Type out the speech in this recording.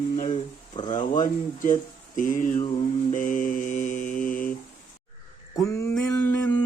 പ്രപഞ്ചത്തിലുണ്ടേ. കുന്നിൽ.